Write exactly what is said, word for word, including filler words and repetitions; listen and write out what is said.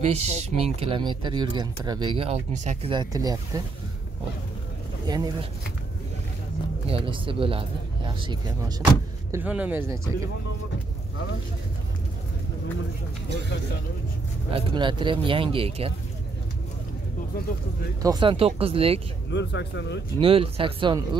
Besh ming kilometr yurgan probegi oltmish sakkiz aytilyapti. Ya'ni bir gaplashsa bo'ladi. Yaxshi ekan mashina. Telefon nomeringiz necha aka? Telefon nomeri Akkumulyator ham yangi ekan. to'qson to'qqizlik to'qson to'qqizlik nol sakson uch nol sakson.